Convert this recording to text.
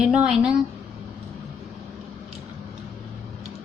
น้อยๆ นึง